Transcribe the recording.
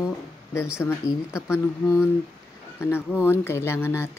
Dahil sa mainit na panahon, kailangan natin.